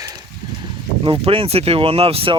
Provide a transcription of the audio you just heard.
Ну, в принципі, вона вся.